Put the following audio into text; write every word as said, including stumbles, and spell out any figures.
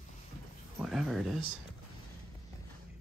Whatever it is.